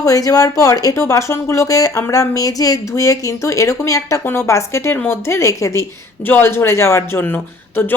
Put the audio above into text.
হয়ে যাওয়ার পর এঁটো বাসনগুলোকে আমরা মেজে ধুয়ে কিন্তু এরকমই একটা কোনো বাস্কেটের মধ্যে রেখে দিই জল ঝরে যাওয়ার জন্য। তো।